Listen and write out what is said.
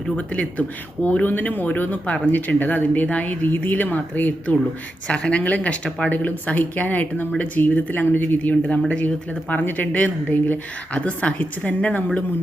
രൂപത്തിലെത്തും. ഓരോന്നിനും ഓരോന്നും പറഞ്ഞിട്ടുണ്ട്. അത് അതിന്റേതായ രീതിയിൽ മാത്രമേ എത്തുള്ളൂ. സഹനങ്ങളും കഷ്ടപ്പാടുകളും സഹിക്കാനായിട്ട് നമ്മുടെ ജീവിതത്തിൽ അങ്ങനെ ഒരു വിധിയുണ്ട്. നമ്മുടെ ജീവിതത്തിൽ അത് പറഞ്ഞിട്ടുണ്ട് എന്നുണ്ടെങ്കിൽ അത് സഹിച്ച് തന്നെ നമ്മൾ.